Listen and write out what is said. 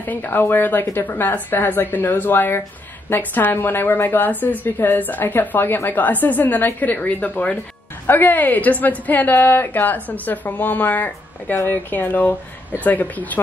I think I'll wear like a different mask that has like the nose wire next time when I wear my glasses, because I kept fogging up my glasses and then I couldn't read the board. Okay, just went to Panda, got some stuff from Walmart. I got a candle. It's like a peach one.